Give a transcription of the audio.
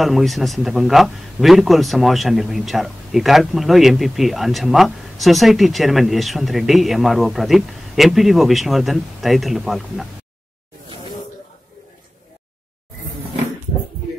ముగిసిన సందర్భంగా వీడ్కోలు సమావేశాన్ని నిర్వహించారు. ఈ కార్యక్రమంలో MPP Anjamma, society chairman Yashwant Reddy, MRO Pradeep, MPDO Vishnuvardhan తదితరులు పాల్గొన్నారు.